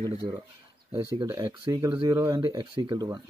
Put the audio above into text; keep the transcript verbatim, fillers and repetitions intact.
Equal to zero, equal to x equal to zero and x equal to one.